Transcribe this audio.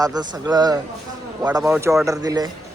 आता सगळं वडापावची ऑर्डर दिले.